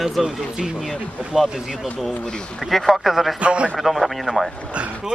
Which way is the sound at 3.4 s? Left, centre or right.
Right.